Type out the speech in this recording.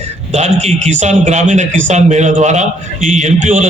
దానికి కిసాన్ గ్రామీణ కిసాన్ మేళా ద్వారా ఈ ఎంపీఓల.